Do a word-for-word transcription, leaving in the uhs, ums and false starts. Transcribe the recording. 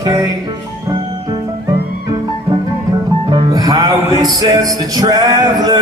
Cage. The highway sets the traveler.